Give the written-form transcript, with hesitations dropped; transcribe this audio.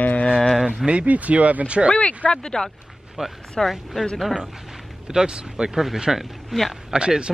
And maybe Tio Aventura. Wait, wait, grab the dog. What? Sorry, there's a car. No, no. The dog's perfectly trained. Yeah. Actually,